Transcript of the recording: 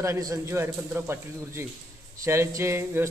आणि संजीव हरिपंतराव पाटील गुरुजी शाळेचे.